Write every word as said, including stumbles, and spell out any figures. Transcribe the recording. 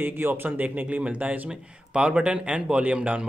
एक ही ऑप्शन देखने के लिए मिलता है इसमें, power button and volume down.